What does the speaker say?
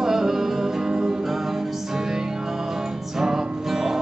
World, I'm sitting on top.